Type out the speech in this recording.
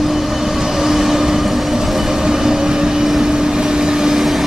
(no speech)